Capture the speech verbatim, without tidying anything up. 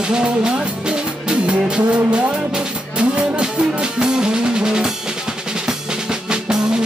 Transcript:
Do lasu nie pojadę, nie na spinać nie będę.